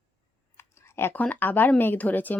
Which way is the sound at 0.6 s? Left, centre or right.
Left.